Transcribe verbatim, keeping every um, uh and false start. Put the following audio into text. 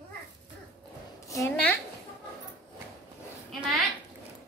Enak? Enak?